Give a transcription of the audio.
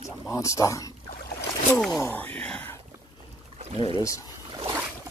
It's a monster. Oh, yeah. There it is.